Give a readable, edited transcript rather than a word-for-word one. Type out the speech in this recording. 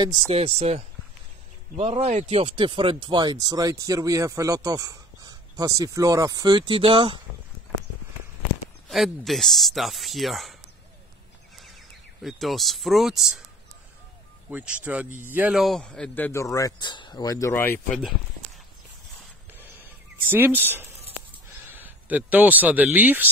There's a variety of different vines. Right here we have a lot of Passiflora foetida and this stuff here with those fruits which turn yellow and then red when ripen. It seems that those are the leaves.